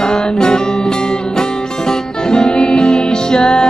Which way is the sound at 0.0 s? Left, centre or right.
Left.